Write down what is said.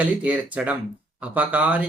తీర్చడం, అపకారి.